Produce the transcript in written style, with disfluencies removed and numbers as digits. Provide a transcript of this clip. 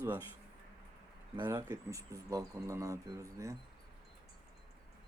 Var. Merak etmiş biz balkonda ne yapıyoruz diye.